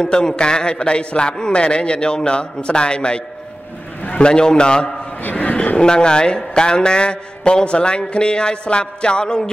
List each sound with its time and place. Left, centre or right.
0.0 s a man's voice: centre
4.2 s a man's voice: left
5.3 s a sound: left
5.8 s a man's voice: left